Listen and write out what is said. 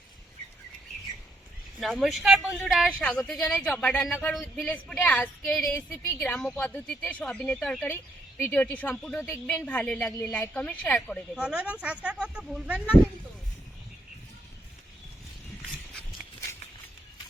নমস্কার বন্ধুরা, স্বাগত জানাই জবা রান্নাঘর উইথ ভিলেজ ফুডে। আজকের রেসিপি গ্রাম্য পদ্ধতিতে সয়াবিনের তরকারি। ভিডিওটি সম্পূর্ণ দেখবেন, ভালো লাগলে like, comment, share করে দেবেন। ফলো এবং সাবস্ক্রাইব করতে ভুলবেন না কিন্তু।